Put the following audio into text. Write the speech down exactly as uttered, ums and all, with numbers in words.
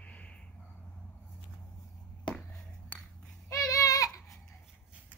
Hit it!